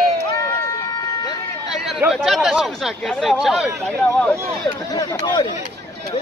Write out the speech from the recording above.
Está grabado.